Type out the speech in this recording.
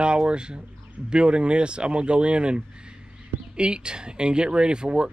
Hours building this. I'm gonna go in and eat and get ready for work.